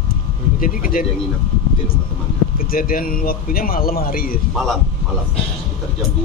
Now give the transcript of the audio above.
Jadi Makanya dia nginap di rumah temannya. Kejadian waktunya malam hari ya? Malam, sekitar jam 2.